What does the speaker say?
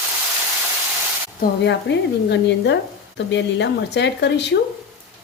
તો હવે આપણે રીંગણની અંદર તો બે લીલા મરચાં એડ કરીશું.